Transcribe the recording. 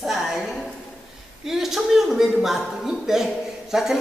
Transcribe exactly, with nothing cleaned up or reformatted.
Saiu e sumiu no meio do mato, em pé. Só que ele